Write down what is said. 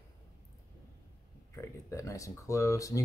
Try to get that nice and close. And you